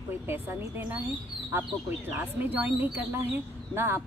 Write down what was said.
कोई पैसा नहीं देना है, आपको कोई क्लास में ज्वाइन नहीं करना है, ना।